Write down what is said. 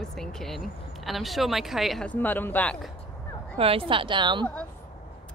Was thinking, and I'm sure my coat has mud on the back where I sat down.